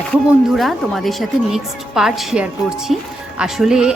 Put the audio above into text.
দেখো বন্ধুরা, তোমাদের সাথে next part share করছি। আসলে